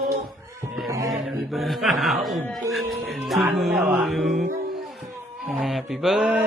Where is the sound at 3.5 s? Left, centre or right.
Centre.